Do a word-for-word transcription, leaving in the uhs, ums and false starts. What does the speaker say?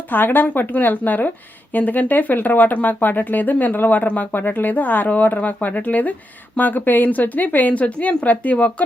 తాగడానికి పట్టుకుని వెళ్తున్నారు. ఎందుకంటే ఫిల్టర్ వాటర్ మాకు పడట్లేదు, మినరల్ వాటర్ మాకు పడట్లేదు, ఆర్ఓ వాటర్ మాకు పడట్లేదు, మాకు పెయిన్స్ వచ్చినాయి, పెయిన్స్ వచ్చినాయి అని ప్రతి ఒక్కరు.